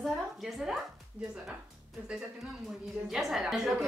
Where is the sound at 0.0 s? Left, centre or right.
Centre.